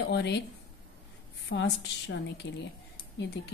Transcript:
और एक फास्ट चलाने के लिए। ये देखिए।